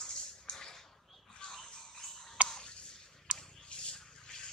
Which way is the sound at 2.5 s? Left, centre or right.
Left.